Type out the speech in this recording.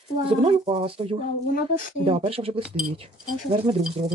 Зубною пастою. Вона блистить. Да, перша вже блистить. Зараз ми другу зробимо.